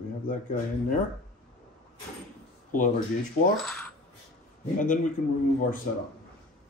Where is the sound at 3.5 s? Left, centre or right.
Centre.